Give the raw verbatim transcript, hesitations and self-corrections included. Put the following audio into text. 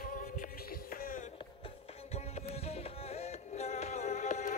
She said, I think I'm losing my head now.